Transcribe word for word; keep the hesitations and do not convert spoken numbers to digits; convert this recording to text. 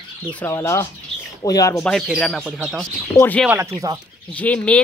दूसरा वाला ओ यार वो बाहर फिर रहा है, मैं आपको दिखाता हूँ। और ये वाला चूज़ा, ये मेल।